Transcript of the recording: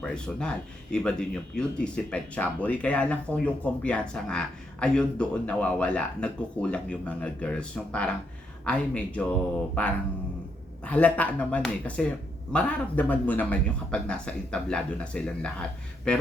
Personal. Iba din yung beauty, si Petchaburi. Kaya lang kung yung kumpiyansa nga, ayun doon nawawala, nagkukulang yung mga girls. Yung parang, ay medyo parang halata naman eh. Kasi mararamdaman mo naman yung kapag nasa entablado na silang lahat. Pero